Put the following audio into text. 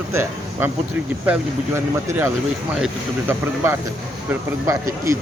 Вам потрібні певні будівельні матеріали, ви їх маєте тобі придбати і.